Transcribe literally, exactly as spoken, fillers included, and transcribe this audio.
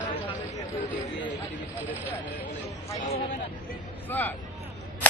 কোর্টে গিয়ে এফিডেভিট করে তারপরে।